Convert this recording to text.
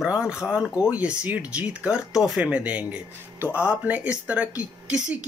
इमरान खान को ये सीट जीत कर तोहफे में देंगे। तो आपने इस तरह की किसी की।